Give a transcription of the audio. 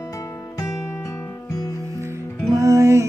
ไม่